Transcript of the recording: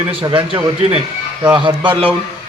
सगळ्यांच्या वतीने हातभार लावून.